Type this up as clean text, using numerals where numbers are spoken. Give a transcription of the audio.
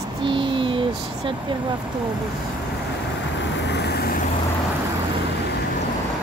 61 автобус.